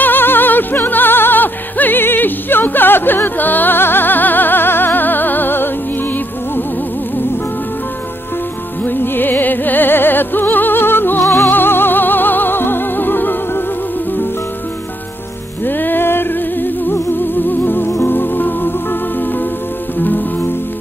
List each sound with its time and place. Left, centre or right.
0.0 s music: left
8.8 s music: left
11.5 s music: left
15.6 s music: left